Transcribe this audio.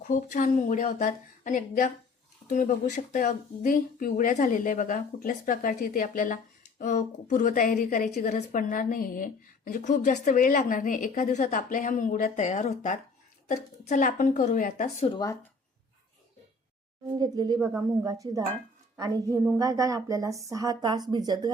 खूप छान मुंगड्या होतात आणि एकदा तुम्ही बघू शकता अगदी पिवळ्या झालेल्या आहे बघा. कुठल्याच प्रकारची ते आपल्याला पूर्वतयारी करायची गरज पडणार नाही आहे, म्हणजे खूप जास्त वेळ लागणार नाही. एका दिवसात आपल्या ह्या मुंगुड्या तयार होतात. तर चला आपण करूया आता सुरुवात. घेतलेली बघा मुंगाची डाळ आणि ही मुंगा डाळ आपल्याला 6 तास भिजत.